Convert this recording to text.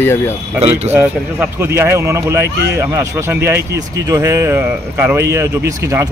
अभी कलेक्टर साहब को दिया है, उन्होंने बोला है कि हमें आश्वासन दिया है कि इसकी जो है कार्रवाई है, जो भी इसकी जांच।